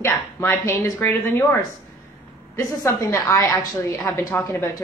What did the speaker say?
Yeah, my pain is greater than yours. This is something that I actually have been talking about to